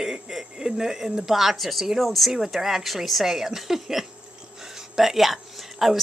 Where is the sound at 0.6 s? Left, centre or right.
Centre.